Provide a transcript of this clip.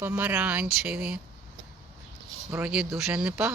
Помаранчеві. Вроді дуже непогано.